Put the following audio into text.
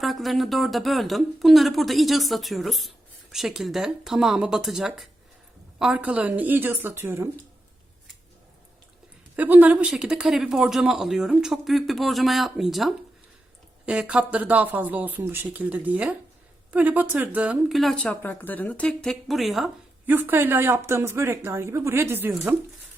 Yapraklarını dörde böldüm. Bunları burada iyice ıslatıyoruz. Bu şekilde tamamı batacak. Arkalı önünü iyice ıslatıyorum. Ve bunları bu şekilde kare bir borcama alıyorum. Çok büyük bir borcama yapmayacağım. Katları daha fazla olsun bu şekilde diye. Böyle batırdığım güllaç yapraklarını tek tek buraya yufkayla yaptığımız börekler gibi buraya diziyorum.